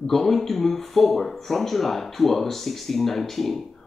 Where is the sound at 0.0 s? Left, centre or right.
Centre.